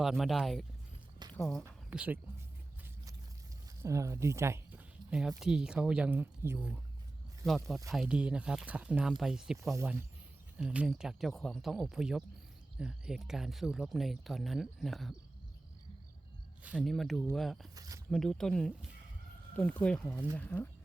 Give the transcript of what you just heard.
อดมาได้ ก็รู้สึก ดีใจ นะครับที่เขายังอยู่ รอดปลอดภัยดีนะครับ ขาดน้ำไป10กว่าวัน เนื่องจากเจ้าของต้องอพยพ เหตุการณ์สู้รบในตอนนั้นนะครับ อันนี้มาดู ต้นกล้วยหอมนะฮะ